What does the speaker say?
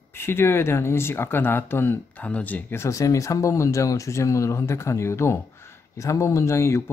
필요에 대한 인식, 아까 나왔던 단어지. 그래서 쌤이 3번 문장을 주제문으로 선택한 이유도 이 3번 문장이 6번